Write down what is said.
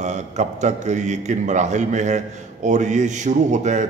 कब तक ये किन मराहिल में है और ये शुरू होता है।